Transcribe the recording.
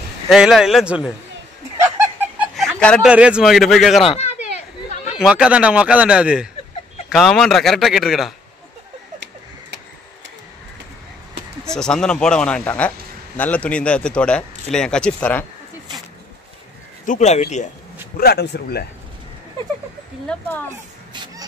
ஏ இல்லை இல்லைன்னு சொல்லு. கரெக்டாக ரேஸ்மா கிட்ட போய் கேட்குறான். உங்கள் அக்கா தாண்டா, உங்கள் அக்கா தாண்டா அது. காமான்றா, கரெக்டாக கேட்டிருக்கடா. ஸோ சந்தனம் போட வேணான்ட்டாங்க. நல்ல துணி இருந்தால் எடுத்து தோட, இல்லை என் கச்சிஃப் தரேன். தூக்குடா வேட்டிய, உருடா டவுசர் உள்ள. இல்லப்பா.